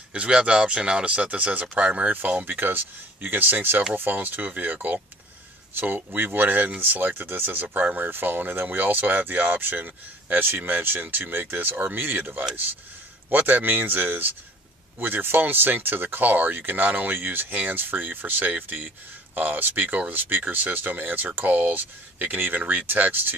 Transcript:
Is we have the option now to set this as a primary phone because you can sync several phones to a vehicle. So we went ahead and selected this as a primary phone, and then we also have the option, as she mentioned, to make this our media device. What that means is, with your phone synced to the car, you can not only use hands-free for safety, speak over the speaker system, answer calls, it can even read text to